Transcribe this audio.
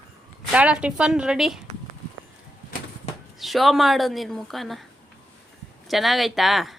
ತಾಳ, tiffin ready. Show ಮಾಡು ನಿನ್ನ ಮುಖನ. ಚೆನ್ನಾಗೈತಾ?